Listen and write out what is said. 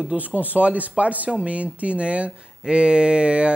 Dos consoles parcialmente, né,